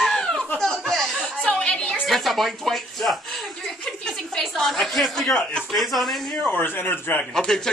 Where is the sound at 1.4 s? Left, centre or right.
Centre.